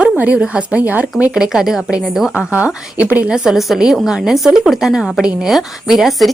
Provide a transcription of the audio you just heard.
ஒரு மாதிரி ஒரு ஹஸ்பண்ட் யாருக்குமே கிடைக்காது அப்படின்னதும், ஆஹா இப்படி எல்லாம் சொல்ல சொல்லி உங்க அண்ணன் சொல்லி கொடுத்தானா அப்படின்னு வீரா.